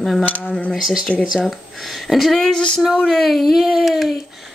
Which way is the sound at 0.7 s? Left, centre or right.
Centre.